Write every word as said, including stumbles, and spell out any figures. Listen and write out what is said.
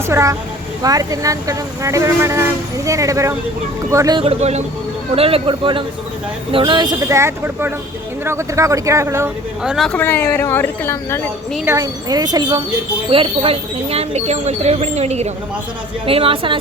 ஈஸ்வரா, வாரத்தில் நாட்களும் நடைபெறும் அன்னதானம் இனிதே நடைபெறும். பொருள் கொடுப்போலும் உடல் உழைப்பு கொடுப்போலும் இந்த உணவை சுட்டு தயாரித்து கொடுப்போலும் எந்த நோக்கத்திற்காக கொடுக்கிறார்களோ அவர் நோக்கமெல்லாம் நிறைவேறும். அவருக்கெல்லாம் நல்ல நீண்ட ஆயுள், நிறை செல்வம், உயர் புகழ், விஞ்ஞானம் கிடைக்க உங்கள் திருவிழுந்து வேண்டுகிறோம். மேலும் ஆசானா.